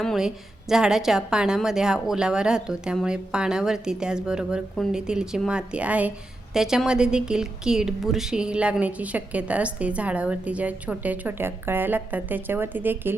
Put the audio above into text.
त्यामुळे झाडाच्या पानामध्ये हा ओलावा राहतो, त्यामुळे पानावरती त्याचबरोबर कुंडीतील जी माती आहे त्याच्यामध्ये देखील कीड बुरशी ही लागण्याची शक्यता असते. झाडावरती ज्या छोट्या छोट्या कळ्या लागतात त्याच्यावरती देखील.